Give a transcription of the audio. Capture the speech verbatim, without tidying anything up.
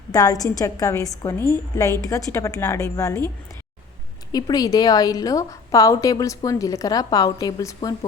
దాల్చిన చెక్క వేసుకొని లైట్గా చిటపటలాడివ్వాలి. ఇప్పుడు ఇదే ఆయిల్లో పావు టేబుల్ స్పూన్ జీలకర్ర, పావు టేబుల్ స్పూన్.